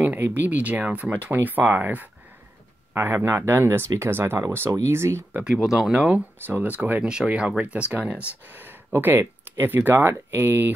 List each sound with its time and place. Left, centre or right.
0.0 s speech: right
5.4 s speech: centre
5.9 s speech: right
7.0 s speech: centre
8.5 s speech: right